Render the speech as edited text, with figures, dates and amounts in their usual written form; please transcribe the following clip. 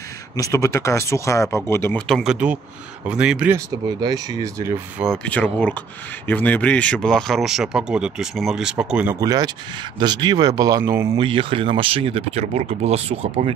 Но чтобы такая сухая погода. Мы в том году в ноябре с тобой, да, еще ездили в Петербург. И в ноябре еще была хорошая погода. То есть мы могли спокойно гулять. Дождливая была, но мы ехали на машине до Петербурга, было сухо. Помните?